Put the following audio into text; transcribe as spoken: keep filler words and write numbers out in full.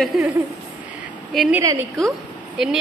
ఎన్నిరా నీకు? ఎన్ని?